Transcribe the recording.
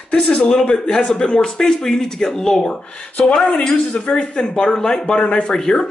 This is a little bit, has a bit more space, but you need to get lower. So what I'm going to use is a very thin butter knife right here.